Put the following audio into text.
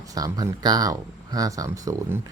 3,900 530